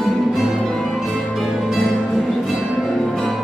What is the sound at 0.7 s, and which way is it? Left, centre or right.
Music, centre.